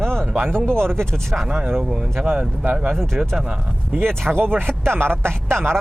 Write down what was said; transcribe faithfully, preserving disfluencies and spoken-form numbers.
완성도가 그렇게 좋지 않아, 여러분. 제가 말, 말씀드렸잖아. 이게 작업을 했다 말았다 했다 말았다.